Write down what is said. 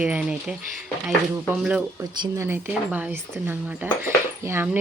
అయితే 5 రూపంలో వచ్చిందని అయితే భావిస్తున్నాను అనమాట. యామిని.